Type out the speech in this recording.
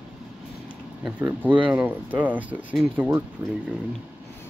After it blew out all the dust, it seems to work pretty good.